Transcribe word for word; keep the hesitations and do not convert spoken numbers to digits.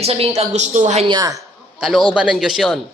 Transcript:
Sabihin, kagustuhan niya, kalooban ng Diyos yon.